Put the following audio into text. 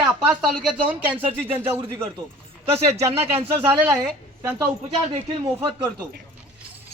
या 5 तालुक्यात जाऊन कॅन्सरची जनजागृती करतो. तसेच ज्यांना कॅन्सर झालेला आहे त्यांचा उपचार देखील मोफत करतो.